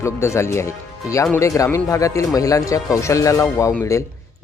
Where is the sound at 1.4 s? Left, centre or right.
Left.